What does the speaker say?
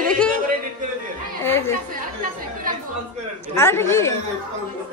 দেখি, এই যে আর কি।